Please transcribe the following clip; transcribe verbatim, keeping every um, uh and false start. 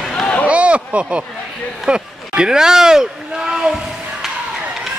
Oh! Get it out! No!